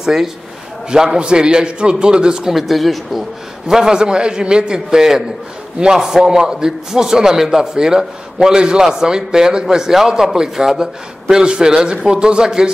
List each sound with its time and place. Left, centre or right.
0.0 s a man's voice: centre
2.6 s speech: centre
3.6 s a man's voice: centre